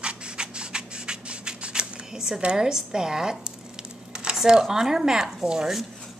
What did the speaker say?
Okay, so there's that. So on our Matboard,